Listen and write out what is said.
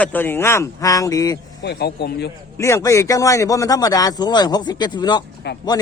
ตัวนี้งามห่างดี กล้วยเขากลมอยู่ เลี้ยงไปอีกจังน้อยนี่บ่มันธรรมดาสูง160 70เนาะ ครับ บ่